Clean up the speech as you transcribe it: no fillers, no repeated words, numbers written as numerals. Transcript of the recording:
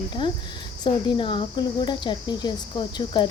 So దీని ఆకులు కూడా చట్నీ చేసుకోవచ్చు, కర్రీ.